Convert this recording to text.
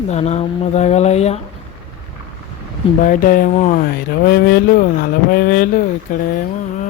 ధనమ్మ తగలయ్యా. బయట ఏమో 20,000, 40,000, ఇక్కడ ఏమో.